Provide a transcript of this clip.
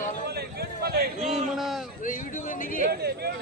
এই মানে। ইউটিউবে নাকি?